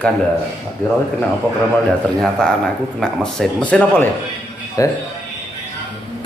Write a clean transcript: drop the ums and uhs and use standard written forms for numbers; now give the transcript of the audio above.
Kan lah, tak kira kena apa krama lah, ternyata anakku kena mesin. Mesin apa le? Eh?